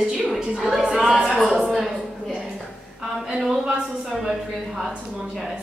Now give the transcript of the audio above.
Gym, which is really successful. Yeah. And all of us also worked really hard to launch our